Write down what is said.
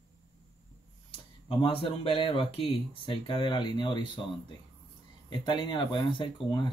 Vamos a hacer un velero aquí cerca de la línea horizonte. Esta línea la pueden hacer con una